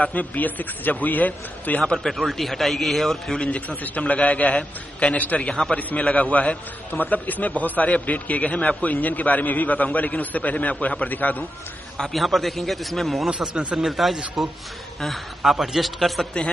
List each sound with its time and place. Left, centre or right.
0.0 s a man's voice: left
2.0 s a man's voice: centre
3.4 s a man's voice: left
6.9 s a man's voice: left
12.1 s a man's voice: centre
13.3 s speech: right
13.7 s a man's voice: centre